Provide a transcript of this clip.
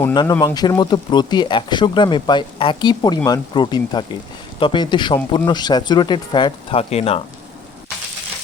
অন্যান্য মাংসের মতো প্রতি 100 গ্রামে প্রায় একই পরিমাণ প্রোটিন থাকে, তবে এতে সম্পূর্ণ স্যাচুরেটেড ফ্যাট থাকে না।